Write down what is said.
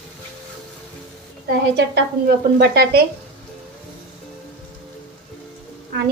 तर ह्याच्यात टाकून घेऊ आपण बटाटे. आणि